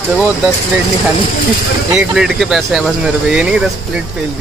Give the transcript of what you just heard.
देखो 10 प्लेट नहीं खानी, एक प्लेट के पैसे हैं बस मेरे पे, ये नहीं 10 प्लेट पेल।